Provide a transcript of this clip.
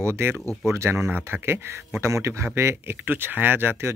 রোদের উপর যেন না থাকে, মোটামুটিভাবে একটু ছায়া জাতীয়।